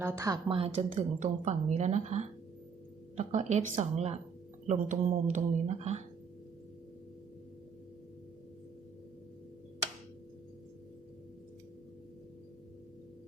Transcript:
เราถักมาจนถึงตรงฝั่งนี้แล้วนะคะ แล้วก็ F 2หลักลงตรงมุมตรงนี้นะคะ